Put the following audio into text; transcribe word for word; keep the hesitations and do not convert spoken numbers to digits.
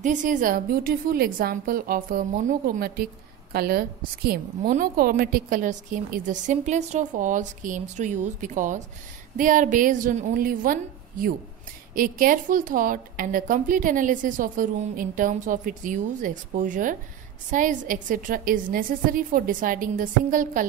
This is a beautiful example of a monochromatic color scheme. Monochromatic color scheme is the simplest of all schemes to use because they are based on only one hue. A careful thought and a complete analysis of a room in terms of its use, exposure, size, et cetera is necessary for deciding the single color.